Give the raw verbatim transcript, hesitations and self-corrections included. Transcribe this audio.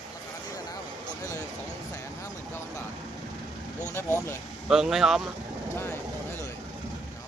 ราคานี้เลยนะผมโอนให้เลยสองแสนห้าหมื่นเก้าพันบาท โอนได้พร้อมเลย เอิงให้พร้อม ใช่โอนให้เลยนะครับ